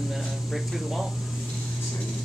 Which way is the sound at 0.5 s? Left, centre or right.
Centre.